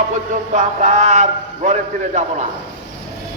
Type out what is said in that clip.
পর্যন্ত আমরা আর ঘরে ফিরে যাব না।